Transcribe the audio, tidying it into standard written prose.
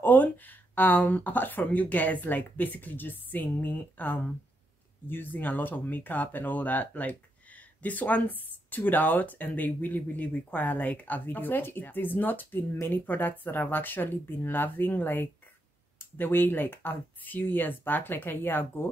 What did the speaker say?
Own. Apart from you guys like basically just seeing me using a lot of makeup and all that, like this one stood out and they really, really require like a video. Of late, there's not been many products that I've actually been loving, like the way like a few years back, like a year ago.